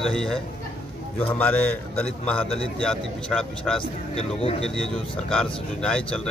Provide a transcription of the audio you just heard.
रही है, जो हमारे दलित महादलित या अति पिछड़ा पिछड़ा के लोगों के लिए जो सरकार से योजनाएं चल रही।